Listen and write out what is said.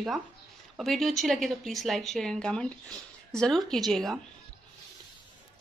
और वीडियो अच्छी लगे तो please like, share and comment ज़रूर कीजिएगा।